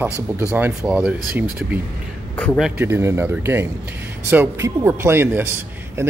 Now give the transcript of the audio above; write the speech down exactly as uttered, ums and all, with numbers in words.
Possible design flaw that it seems to be corrected in another game. So people were playing this, and